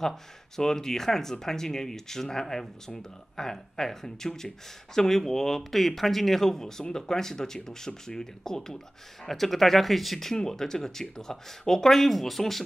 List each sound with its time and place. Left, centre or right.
0.0 s speech: centre
10.3 s speech: centre